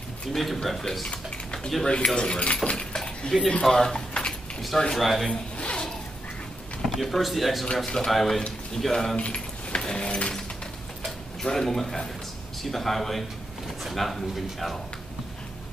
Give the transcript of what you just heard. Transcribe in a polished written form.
You make your breakfast, you get ready to go to work, you get in your car, you start driving, you approach the exit ramp to the highway, you get on, and the dreaded moment happens. You see the highway, it's not moving at all.